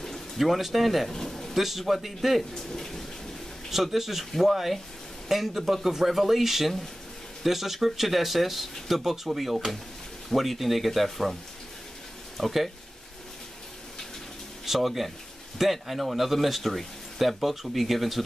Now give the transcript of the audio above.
You understand that? This is what they did. So this is why in the book of Revelation, there's a scripture that says the books will be open. Where do you think they get that from? Okay? So again, then I know another mystery, that books will be given to